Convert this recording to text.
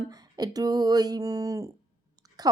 একটু ওই।